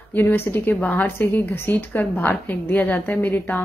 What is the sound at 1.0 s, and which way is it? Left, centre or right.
A woman's voice, left.